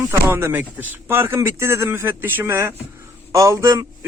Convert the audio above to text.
Tamam demektir. Parkım bitti dedim müfettişime. Aldım.